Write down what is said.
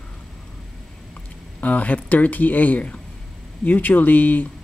Have dirty air. Usually.